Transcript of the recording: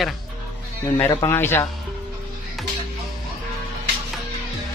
Yun, meron pa nga isa.